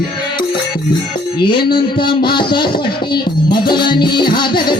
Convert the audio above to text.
ಏನಂತ ಮಾತ ಕೊಟ್ಟಿ ಮೊದಲ ನೀ ಆದಾಗ.